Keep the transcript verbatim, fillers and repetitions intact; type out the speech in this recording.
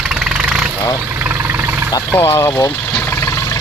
เอา ตัดข้อเอาครับผม